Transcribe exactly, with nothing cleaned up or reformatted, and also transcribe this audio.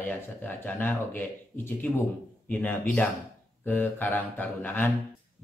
Sateuacanna oge icikibung dina bidang kekarang tarunaan.